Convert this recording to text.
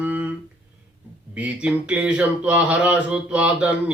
భీతిం క్లేశం త్వా హరాశు త్వా.